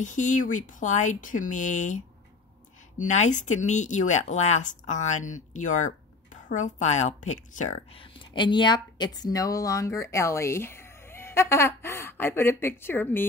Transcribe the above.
He replied to me, "Nice to meet you at last," on your profile picture. And yep, it's no longer Ellie. I put a picture of me.